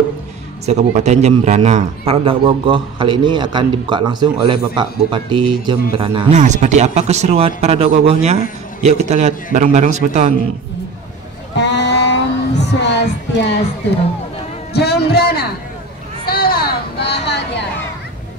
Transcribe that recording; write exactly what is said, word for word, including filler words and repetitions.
Se-Kabupaten Jembrana. Parade Ogoh-ogoh kali ini akan dibuka langsung oleh Bapak Bupati Jembrana. Nah, seperti apa keseruan parade ogoh-ogohnya? Yuk kita lihat bareng-bareng semeton. Om Swastiastu. Jembrana, salam bahagia.